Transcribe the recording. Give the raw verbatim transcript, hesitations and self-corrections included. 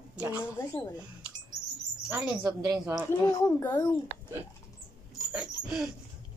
Tinugas na wala. Alin soft drinks wa? Hindi ko go.